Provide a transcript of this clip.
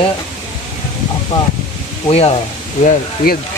Apa? Will.